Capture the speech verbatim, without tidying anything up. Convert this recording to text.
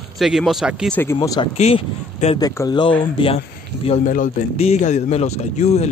Seguimos aquí, seguimos aquí desde Colombia. Dios me los bendiga, Dios me los ayude.